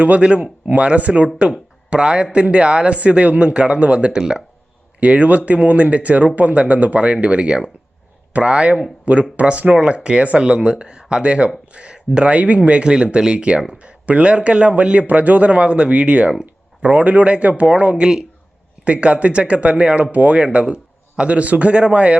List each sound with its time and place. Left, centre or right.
0.0 s speech: right
1.9 s speech: right
4.9 s speech: right
9.7 s speech: right
18.0 s speech: centre
18.9 s speech: right